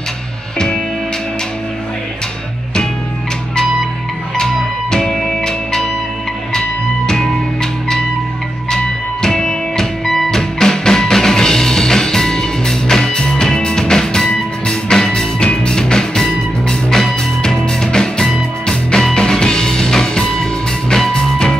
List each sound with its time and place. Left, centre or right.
4.9 s music: centre
8.6 s music: centre
10.0 s music: centre